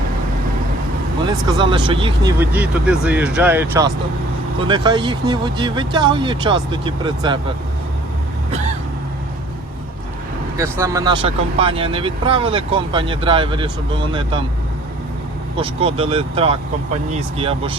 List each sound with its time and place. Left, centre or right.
1.5 s speech: centre
10.6 s speech: centre
15.5 s speech: centre